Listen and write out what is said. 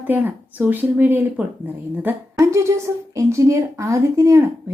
വാർത്തയാണ് സോഷ്യൽ മീഡിയയിൽ ഇപ്പോൾ നിറയുന്നത്. Anju Joseph engineer ആദിത്യനെയാണ്.